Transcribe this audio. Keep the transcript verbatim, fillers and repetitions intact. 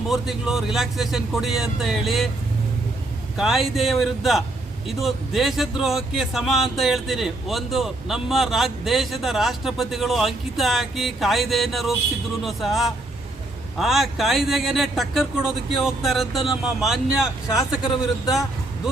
ಮೂರು ತಿಂಗಳು ರಿಲ್ಯಾಕ್ಸೇಷನ್ ಕೊಡಿ ಅಂತ ಹೇಳಿ ಕಾಯ್ದೆಯ ವಿರುದ್ಧ, ಇದು ದೇಶದ್ರೋಹಕ್ಕೆ ಸಮ ಅಂತ ಹೇಳ್ತೀನಿ. ಒಂದು ನಮ್ಮ ರಾಜ್ ದೇಶದ ರಾಷ್ಟ್ರಪತಿಗಳು ಅಂಕಿತ ಹಾಕಿ ಕಾಯ್ದೆಯನ್ನು ರೂಪಿಸಿದ್ರು ಸಹ ಆ ಕಾಯ್ದೆಗೆನೆ ಟಕ್ಕರ್ ಕೊಡೋದಕ್ಕೆ ಹೋಗ್ತಾರಂತ ನಮ್ಮ ಮಾನ್ಯ ಶಾಸಕರ ವಿರುದ್ಧ.